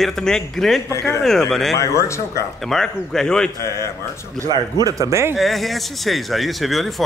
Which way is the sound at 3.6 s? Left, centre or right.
Left.